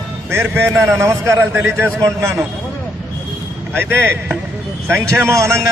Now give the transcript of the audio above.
పేరు పేరున నా నమస్కారాలు తెలియజేసుకుంటున్నాను. అయితే సంక్షేమం అనంగా.